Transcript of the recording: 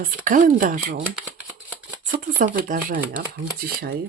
W kalendarzu, co to za wydarzenia Wam dzisiaj?